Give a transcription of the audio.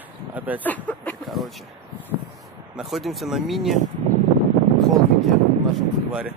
Опять, короче. Находимся на мини-холмике в нашем бульваре.